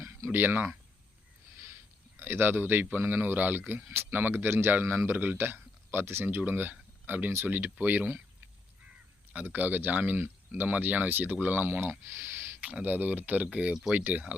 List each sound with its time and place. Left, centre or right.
0.3 s speech: right
2.1 s speech: right
9.3 s speech: right
12.5 s speech: right